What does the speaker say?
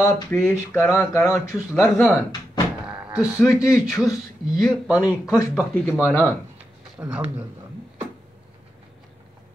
پیش کران کران چھُس لرزان تہٕ سۭتی چھُس یہِ پنٕنۍ خۄش بختی تہِ مانان۔ الحمدللہ۔